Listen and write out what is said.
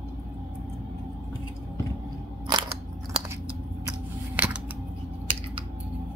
(no speech)